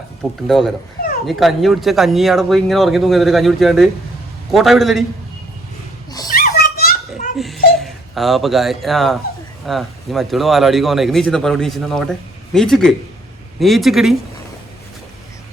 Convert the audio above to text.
പുട്ടിന്റെ പകരം. ഇനി കഞ്ഞി കുടിച്ച കഞ്ഞി അവിടെ പോയി ഇങ്ങനെ ഉറങ്ങി തൂങ്ങി കഞ്ഞി കുടിച്ചാണ്ട് കോട്ടാ വിടലടി. ആ അപ്പൊ ആ ആ ഇനി മറ്റുള്ള വാലാടി കോനേക്ക് നീച്ചിന്ന പറഞ്ഞോട് നീച്ചിന്ന നോക്കട്ടെ. നീച്ചിക്ക് നീച്ചിക്കടി.